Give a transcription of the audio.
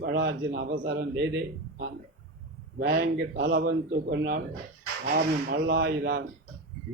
పడాల్సిన అవసరం లేదే అంది. వ్యాంగ్ తల వంచుకున్నాడు. ఆమె మళ్ళా ఇలా.